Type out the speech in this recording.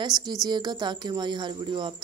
Press कीजिएगा ताकि हमारी हर वीडियो आप।